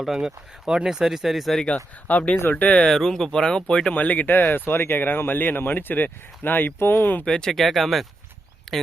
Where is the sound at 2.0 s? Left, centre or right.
Left.